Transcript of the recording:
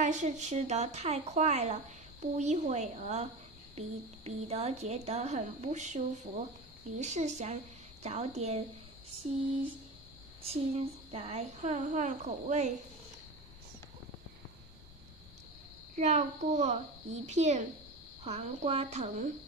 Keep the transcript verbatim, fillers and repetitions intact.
但是吃得太快了，不一会儿，彼彼得觉得很不舒服，于是想找点西青来换换口味。绕过一片黄瓜藤。